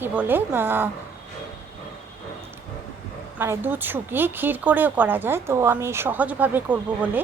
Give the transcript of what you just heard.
বলে মানে দুধ শুকিয়ে ক্ষীর করেও করা যায়। তো আমি সহজভাবে করব বলে।